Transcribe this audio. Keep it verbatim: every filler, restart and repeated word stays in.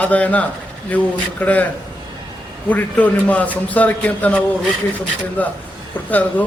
ಆದಾಯನ ನೀವು ಒಂದು ಕಡೆ ಕೂಡಿಟ್ಟು ನಿಮ್ಮ ಸಂಸಾರಕ್ಕೆ ಅಂತ ನಾವು ರೋಟರಿ ಸಂಸ್ಥೆಯಿಂದ ಕೊಡ್ತಾ ಇರೋದು.